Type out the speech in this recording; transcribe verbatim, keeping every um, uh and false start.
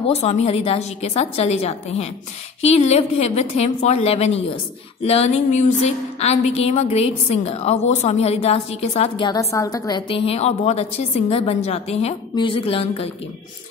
वो स्वामी हरिदास जी के साथ चले जाते हैं। He lived with him for eleven years, learning music and became a great singer. और वो स्वामी हरिदास जी के साथ ग्यारह साल तक रहते हैं और बहुत अच्छे सिंगर बन जाते हैं म्यूजिक लर्न करके।